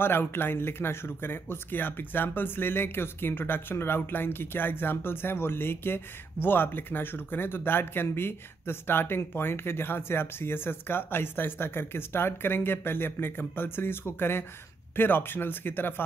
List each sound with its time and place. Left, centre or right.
0.0 s speech: left